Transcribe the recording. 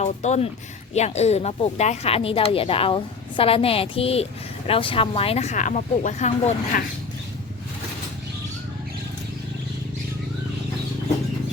ต้นอย่างอื่นมาปลูกได้ค่ะ อันนี้เราเดี๋ยวเราเอาสะระแหน่ที่เราชำไว้นะคะ เอามาปลูกไว้ข้างบนค่ะ